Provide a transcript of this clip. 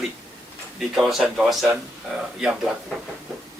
Di kawasan-kawasan yang berlaku.